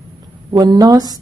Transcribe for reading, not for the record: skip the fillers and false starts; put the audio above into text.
والنص.